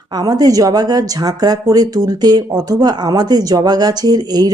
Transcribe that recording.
আমাদের জবা গাছ ঝাঁকড়া করে তুলতে অথবা আমাদের জবা গাছের এই